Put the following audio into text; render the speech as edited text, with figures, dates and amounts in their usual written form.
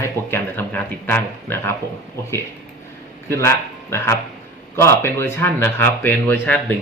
ให้โปรแกรมเนี่ยทำการติดตั้งนะครับผมโอเค ขึ้นละนะครับ ก็เป็นเวอร์ชันนะครับ เป็นเวอร์ชัน